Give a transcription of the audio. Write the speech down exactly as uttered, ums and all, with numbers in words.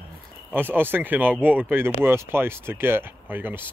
I was, I was thinking, like, what would be the worst place to get? Are you going to